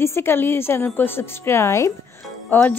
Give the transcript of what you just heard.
से कर लीजिए चैनल को सब्सक्राइब और।